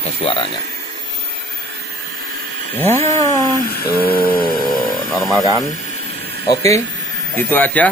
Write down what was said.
Ada suaranya. Ya, tuh normal kan? Oke, gitu aja.